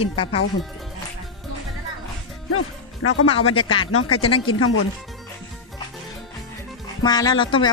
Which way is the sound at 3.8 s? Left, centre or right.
Left.